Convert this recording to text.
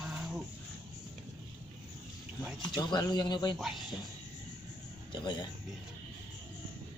Tahu. Coba aja. Coba lu yang nyobain. Wah. Coba ya. Iya.